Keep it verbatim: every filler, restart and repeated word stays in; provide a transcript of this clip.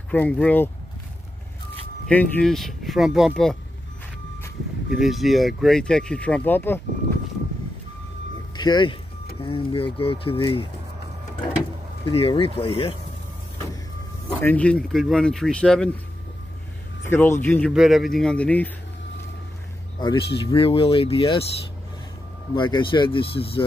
Chrome grille, hinges, front bumper. It is the uh, gray textured front bumper. Okay, and we'll go to the video replay here. Engine, good running three seven. It's got all the gingerbread, everything underneath. Uh, this is rear wheel A B S. Like I said, this is uh,